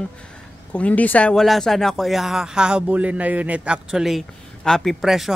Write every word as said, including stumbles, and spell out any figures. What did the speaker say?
Kung hindi sa wala sana ako ihahabulin na unit, actually, uh, pipresyo.